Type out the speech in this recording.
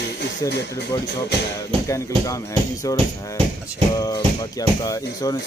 इससे related body shop है, mechanical काम है, इंश्योरेंस है। अच्छा। बाकी आपका इंश्योरेंस।